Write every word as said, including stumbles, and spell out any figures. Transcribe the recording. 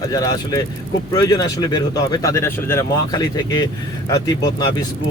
যারা আসলে খুব প্রয়োজন আসলে বের হতে হবে, তাদের আসলে যারা মহাখালী থেকে তিব্বত নাবিস্কো।